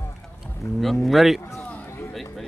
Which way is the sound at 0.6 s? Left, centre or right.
Left.